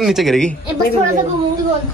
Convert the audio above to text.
नीचे गिरेगी। बस थोड़ा सा घूमूंगी।